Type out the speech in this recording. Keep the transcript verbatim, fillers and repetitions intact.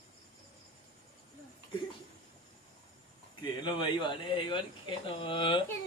খেয়ে নেবো এইবারে, এইবারে খেয়ে নেবো।